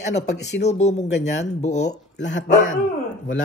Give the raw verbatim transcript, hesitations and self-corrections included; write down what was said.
Ano, pag sinubo mong ganyan, buo, lahat na yan. Wala.